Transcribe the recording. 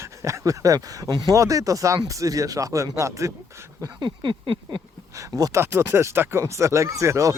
Jak byłem młody, to sam psy wieszałem na tym. Bo tato też taką selekcję robił.